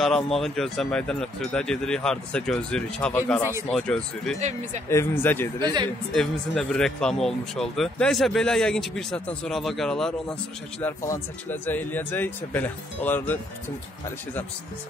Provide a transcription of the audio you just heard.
Qaralmağı gözləməkdən ötürü də gedirik hardasa gözləyirik. Hava qaralsın, o gözləyirik. Evimizə. Evimizə gedirik. Öz evimizə. Evimizin də bir reklamı olmuş oldu. Nəysə belə yəqin ki, bir saatdan sonra hava qaralar, ondan sonra şəkillər falan çəkiləcək, eləyəcək. İşte belə. Onları da bütün paylaşacağım sizə.